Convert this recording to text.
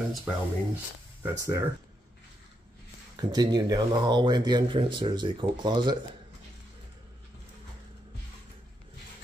By all means, that's there. Continuing down the hallway at the entrance, there's a coat closet.